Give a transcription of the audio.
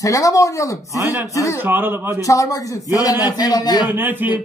Selena mı oynayalım? Aynen, sizi çağıralım hadi. Çağırmak için. Yönetim, Selena, yönetim.